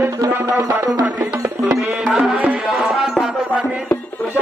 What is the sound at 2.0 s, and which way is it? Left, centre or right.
Music, centre.